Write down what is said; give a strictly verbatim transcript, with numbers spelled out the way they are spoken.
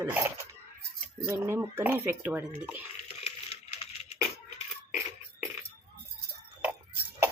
వెన్నె ముక్కనే ఎఫెక్ట్ పడింది.